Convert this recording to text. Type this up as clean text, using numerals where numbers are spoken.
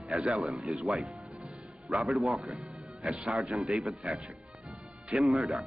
As Ellen, his wife. Robert Walker as Sergeant David Thatcher. Tim Murdoch.